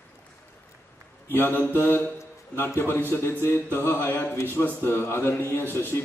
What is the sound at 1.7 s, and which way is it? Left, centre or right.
A man's voice, left.